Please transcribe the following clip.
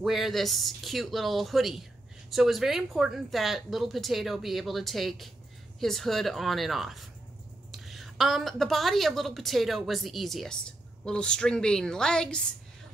Wear this cute little hoodie. So it was very important that little Potato be able to take his hood on and off. The body of little Potato was the easiest. Little string bean legs.